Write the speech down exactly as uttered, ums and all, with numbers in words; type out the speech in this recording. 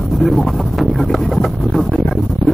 いずれもあさってにかけて土砂災害に注